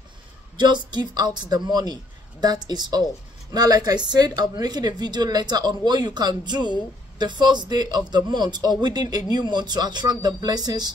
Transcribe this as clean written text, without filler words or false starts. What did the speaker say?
Just give out the money. That is all. Now, like I said, I'll be making a video later on what you can do the first day of the month or within a new month to attract the blessings.